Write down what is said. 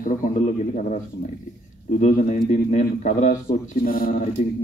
ఎక్కడో కొండల్లోకి వెళ్ళి కథ రాసుకున్నా. ఇది 2019 నేను కథ రాసుకొచ్చిన I think.